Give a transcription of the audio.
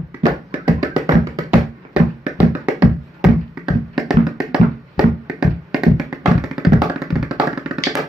(no speech)